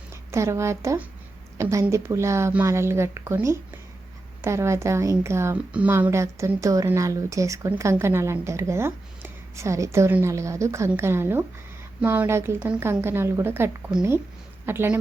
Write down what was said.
తర్వాత బంతిపూల మాలలు కట్టుకొని, తర్వాత ఇంకా మామిడాకుతో తోరణాలు చేసుకొని, కంకణాలు అంటారు కదా, సారీ తోరణాలు కాదు కంకణాలు, మామిడాకులతో కంకణాలు కూడా కట్టుకుని అట్లనే.